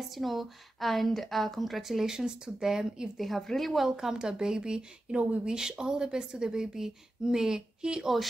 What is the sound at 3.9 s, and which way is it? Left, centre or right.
Speech, centre.